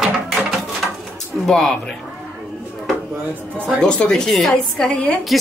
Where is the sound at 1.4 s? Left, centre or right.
Centre.